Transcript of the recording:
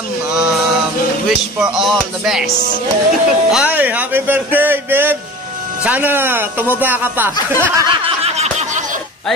Wish for all the best. Hi, happy birthday, babe! Sana tumaba ka pa.